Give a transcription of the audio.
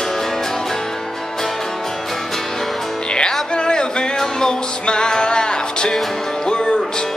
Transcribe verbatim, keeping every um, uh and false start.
Yeah, I've been living most my life to the words.